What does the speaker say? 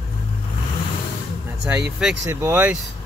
That's how you fix it, boys.